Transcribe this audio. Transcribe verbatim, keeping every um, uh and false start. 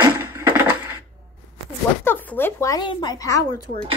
What the flip? Why didn't my powers work?